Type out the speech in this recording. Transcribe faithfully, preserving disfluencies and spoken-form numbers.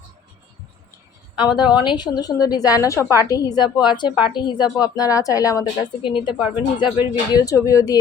আমাদের অনেক সুন্দর সুন্দর ডিজাইনার সব পার্টি হিজাবও আছে। পার্টি হিজাবও আপনারা চাইলে আমাদের কাছ থেকে নিতে পারবেন। হিজাবের ভিডিও ছবিও দিয়ে।